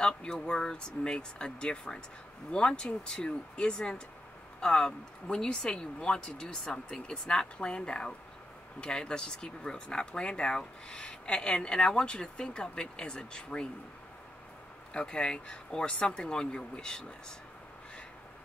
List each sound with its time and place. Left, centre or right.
0.0 s speech: centre
15.0 s speech: centre